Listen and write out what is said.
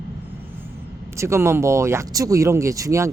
지금은 뭐 약 주고 이런 게 중요한.